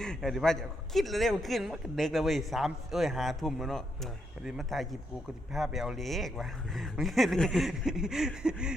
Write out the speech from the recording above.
เดี๋ยวว่าจะคิดแล้วเด้มันขึ้นมันก็เด็กแล้วเว้ย3เอ้ย5 ทุ่มแล้วเนาะ เออ พอดีมาถ่ายคลิปกูก็สิพาไปเอาเลขว่ะ